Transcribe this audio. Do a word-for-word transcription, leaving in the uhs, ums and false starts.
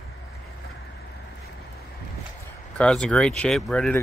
Car's in great shape, ready to